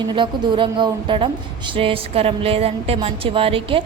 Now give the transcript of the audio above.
హీనులకు దూరంగా ఉండటం శ్రేయస్కరం. లేదంటే మంచివారికే.